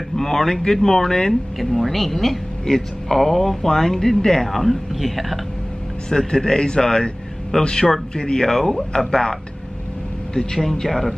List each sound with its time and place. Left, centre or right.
0.1 s speech: centre
4.5 s speech: centre
6.0 s a man's voice: centre